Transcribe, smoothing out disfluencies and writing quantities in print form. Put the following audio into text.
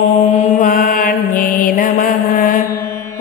ॐ वाण्यै नमः।